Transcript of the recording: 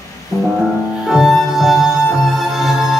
(no speech)